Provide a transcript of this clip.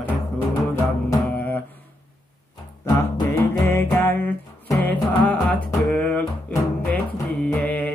Resulallah. Rahmeyle gel, şefaat kıl ümmetliye.